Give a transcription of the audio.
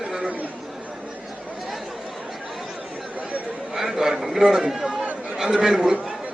வரட்டும், வரட்டும், இங்கிட்டு வரட்டும். அந்த பையன் கொடு.